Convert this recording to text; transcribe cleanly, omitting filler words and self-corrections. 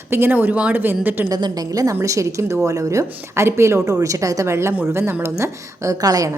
അപ്പം ഇങ്ങനെ ഒരുപാട് വെന്തിട്ടുണ്ടെന്നുണ്ടെങ്കിൽ നമ്മൾ ശരിക്കും ഇതുപോലെ ഒരു അരിപ്പയിലോട്ട് ഒഴിച്ചിട്ട് അതിലത്തെ വെള്ളം മുഴുവൻ നമ്മളൊന്ന് കളയണം.